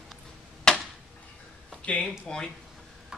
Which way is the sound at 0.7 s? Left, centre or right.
Centre.